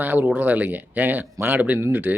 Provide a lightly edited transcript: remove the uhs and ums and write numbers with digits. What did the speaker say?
அவர் விடுறதா இல்லைங்க. ஏங்க மாடு அப்படியே நின்றுட்டு.